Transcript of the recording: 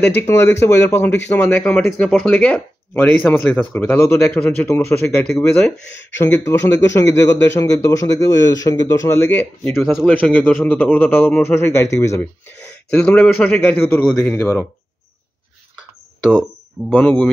ঠিক তোমরা দেখছো বইয়ের প্রথম ঠিক চিহ্ন মানে 1 নম্বর ঠিক চিহ্ন প্রশ্ন লিখে আর এই সামাস লিখে সার্চ করবে, তাহলে তো এক অপশন তোমরা সরাসরি গাইড থেকে পেয়ে যাবে। সংক্ষিপ্ত প্রশ্ন দেখবে, সঙ্গীত জগতের সংক্ষিপ্ত প্রশ্ন দেখবে, ওই সংক্ষিপ্ত প্রশ্ন লিখে ইউটিউব সার্চ করলে সংক্ষিপ্ত প্রশ্ন উত্তরটা তোমরা সরাসরি গাইড থেকে পেয়ে যাবে। তাহলে তোমরা এবার সরাসরি গাইড থেকে উত্তরগুলো দেখে নিতে পারো। তো বনভূমি।